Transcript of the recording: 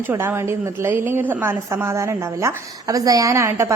ചുടാൻ വേണ്ടി നിന്നിട്ടുള്ളത്. ഇല്ലെങ്കിൽ ഒരു മനസ്സമാധാനം ഉണ്ടാവില്ല. അപ്പൊ സയാനാണ് കേട്ടോ.